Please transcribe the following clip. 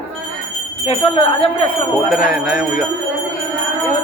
ఎట్లా అది ఎప్పుడు వేస్తావు? పోతేనే నయం ఇక.